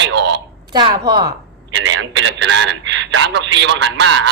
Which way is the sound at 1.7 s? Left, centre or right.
Right.